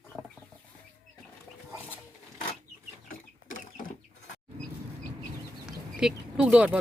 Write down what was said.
พริกลูกโดดบ่